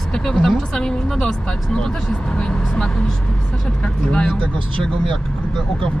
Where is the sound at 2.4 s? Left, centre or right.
Centre.